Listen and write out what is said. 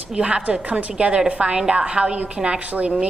You have to come together to find out how you can actually make